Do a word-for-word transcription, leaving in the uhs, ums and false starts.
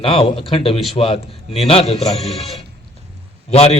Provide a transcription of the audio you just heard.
नाव अखंड विश्वात निनादत राहील. वारी.